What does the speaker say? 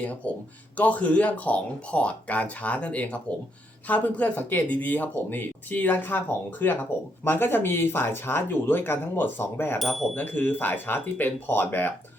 ครับผมก็คือเรื่องของพอร์ตการชาร์จนั่นเองครับผม ถ้าเพื่อนๆสังเกตดีๆครับผมนี่ที่ด้านข้างของเครื่องครับผม มันก็จะมีสายชาร์จอยู่ด้วยกันทั้งหมด 2 แบบนะครับผมนั่นคือสายชาร์จที่เป็นพอร์ตแบบ